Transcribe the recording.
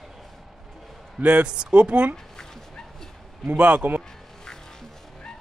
Left open. Mubarak come.